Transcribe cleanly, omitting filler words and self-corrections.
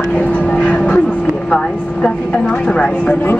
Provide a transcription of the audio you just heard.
Please be advised that the unauthorized removal.